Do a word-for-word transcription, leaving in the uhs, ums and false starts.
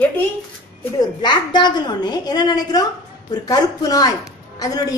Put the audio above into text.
எப்படி இப்படி ஒரு பிளாக் டாக்னு ஒன்று என்ன நினைக்கிறோம்? ஒரு கருப்பு நாய். அதனுடைய.